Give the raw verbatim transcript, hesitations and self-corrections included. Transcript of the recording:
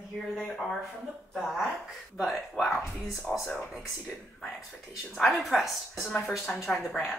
Here they are from the back, but wow, these also exceeded my expectations. I'm impressed. This is my first time trying the brand.